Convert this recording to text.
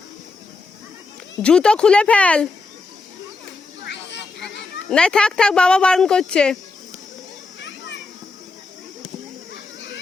জুতো খুলে ফেল। নাই থাক থাক, বাবা বারণ করছে।